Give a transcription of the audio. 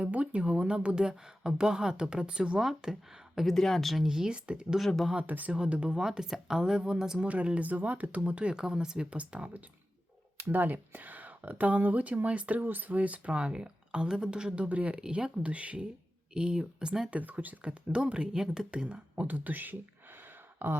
Майбутнього вона буде багато працювати, відряджень їздить, дуже багато всього добиватися, але вона зможе реалізувати ту мету, яка вона собі поставить. Далі. Талановиті майстри у своїй справі, але ви дуже добрі як в душі, і, знаєте, хочу сказати, добрий, як дитина, от в душі.